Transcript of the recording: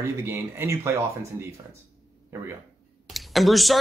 Of the game, and you play offense and defense. Here we go. And Broussard.